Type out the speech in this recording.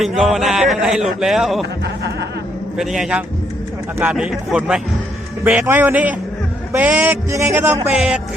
สิ่งภาวนาข้างในหลุดแล้ว เป็นยังไงช่าง อาการนี้ขนไหม เบรกไหมวันนี้ เบรกยังไงก็ต้องเบรก